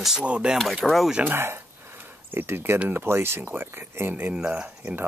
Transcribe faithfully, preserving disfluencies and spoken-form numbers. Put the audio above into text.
Slowed down by corrosion, it did get into place in quick, in in uh, in time.